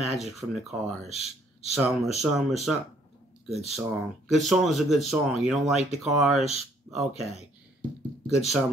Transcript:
Magic from the Cars. Summer, summer, summer. Good song. Good song is a good song. You don't like the Cars? Okay. Good summer.